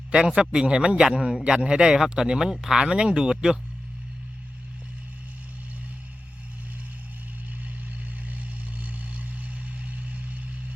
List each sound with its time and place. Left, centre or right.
0.1 s speech: centre
8.3 s vehicle: right